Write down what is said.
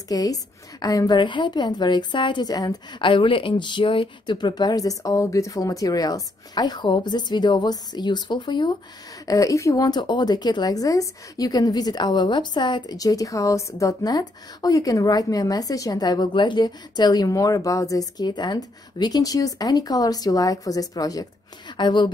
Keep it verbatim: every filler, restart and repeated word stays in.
Case. I am very happy and very excited, and I really enjoy to prepare this all beautiful materials. I hope this video was useful for you. Uh, if you want to order a kit like this, you can visit our website j t house dot net, or you can write me a message and I will gladly tell you more about this kit, and we can choose any colors you like for this project. I will